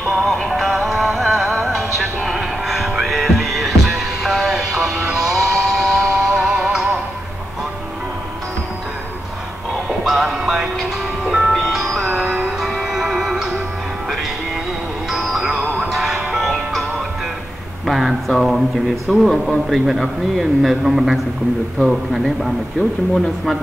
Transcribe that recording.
បងតាមចិត្តវេលាចេះតែកន្លងផុតទៅបងបានបែកគ្នាពីពើរៀងខ្លួនបងក៏ទៅ បាទសូមជម្រាបសួរបងប្អូនប្រិយមិត្តអរគ្នានៅក្នុងបណ្ដាញសង្គម YouTube។ ថ្ងៃនេះបានមកជួបជាមួយនឹង Smart